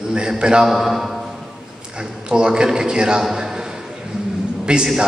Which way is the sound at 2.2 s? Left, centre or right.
Right.